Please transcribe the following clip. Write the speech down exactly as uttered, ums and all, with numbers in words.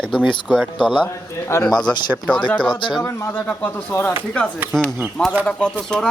একদম স্কোয়ার তলা, মাজার শেপটাও দেখতে পাচ্ছেন। মাজাটা কত চওড়া, ঠিক আছে, মাজাটা কত চওড়া।